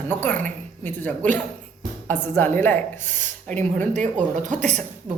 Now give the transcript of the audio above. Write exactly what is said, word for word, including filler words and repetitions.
नोकर नाही, मी तुझा गुलाम असं झालेलं आहे. आणि म्हणून ते ओरडत होते.